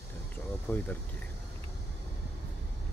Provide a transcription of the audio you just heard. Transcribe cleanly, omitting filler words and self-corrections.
쭉 보이더랍게.